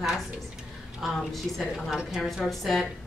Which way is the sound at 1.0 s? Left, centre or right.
Centre.